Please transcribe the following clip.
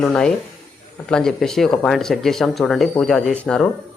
ఉన్నాయి అట్లా అని చెప్పేసి ఒక పాయింట్ సెట్ చేసాం. చూడండి, పూజ చేసినారు.